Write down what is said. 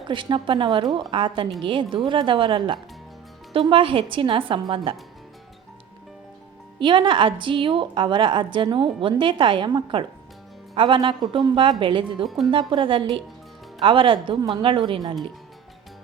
ಕೃಷ್ಣಪ್ಪನವರು ಆತನಿಗೆ ದೂರದವರಲ್ಲ, ತುಂಬ ಹೆಚ್ಚಿನ ಸಂಬಂಧ. ಇವನ ಅಜ್ಜಿಯೂ ಅವರ ಅಜ್ಜನೂ ಒಂದೇ ತಾಯಿಯ ಮಕ್ಕಳು. ಅವನ ಕುಟುಂಬ ಬೆಳೆದಿದ್ದು ಕುಂದಾಪುರದಲ್ಲಿ, ಅವರದ್ದು ಮಂಗಳೂರಿನಲ್ಲಿ.